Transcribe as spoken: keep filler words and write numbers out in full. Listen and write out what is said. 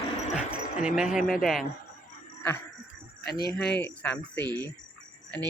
อ่ะอันนี้แม่ให้แม่แดง อ่ะ อันนี้ให้สามสี อันนี้